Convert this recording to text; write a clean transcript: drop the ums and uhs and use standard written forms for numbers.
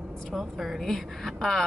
It's 12:30.